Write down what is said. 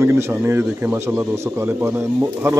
की निशानी है ये देखें माशाल्लाह दोस्तों, काले पर हर।